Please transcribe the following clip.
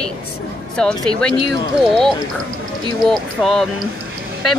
So obviously when you walk from Ben